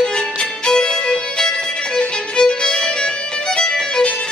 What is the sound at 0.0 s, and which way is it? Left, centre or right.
Music, left.